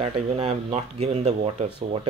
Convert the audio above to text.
That even I have not given the water, so